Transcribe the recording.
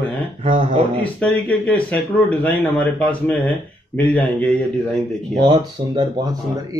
हैं। हाँ, और इस तरीके के सैकड़ों डिजाइन हमारे पास में है, मिल जाएंगे। ये डिजाइन देखिए, बहुत सुंदर, बहुत सुंदर।